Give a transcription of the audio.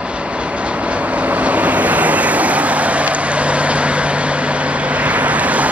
(no speech)